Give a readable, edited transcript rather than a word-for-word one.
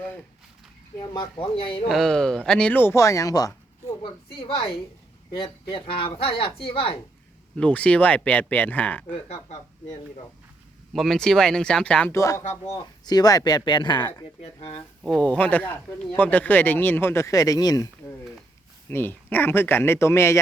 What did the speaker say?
เนี่ยมาของใหญ่เนาะ เออ อันนี้ลูกพ่อหยังพ่อ ลูกว่า CY 885 ทายาท CY ลูก CY 885 เออครับครับแม่นอยู่ดอก บ่แม่น CY 133 ตัว บ่ครับบ่ CY 885 885 โอ้ ผมจะเคยได้ยิน ผมจะเคยได้ยิน เออ นี่ งามคือกันในตัวแม่